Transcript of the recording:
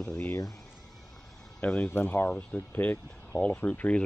Of the year. Everything's been harvested, picked. All the fruit trees